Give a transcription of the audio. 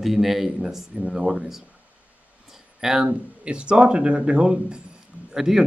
DNA in an organism. And it started, the whole idea of